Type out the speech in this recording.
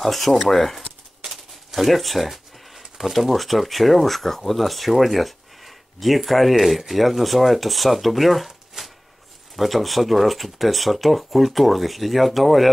Особая коллекция, потому что в черемушках у нас чего нет? Дикарей. Я называю этот сад дублер. В этом саду растут 5 сортов культурных, и ни одного рядом.